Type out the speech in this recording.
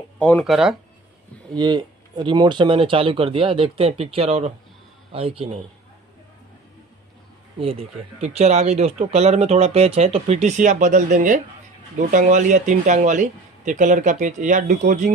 On करा, ये remote से मैंने चालू कर दिया। देखते हैं पिक्चर और आई कि नहीं। ये देखिए पिक्चर आ गई दोस्तों। कलर में थोड़ा पैच है तो पीटीसी आप बदल देंगे, 2 टांग वाली या 3 टांग वाली, तो कलर का पैच या डिकोजिंग।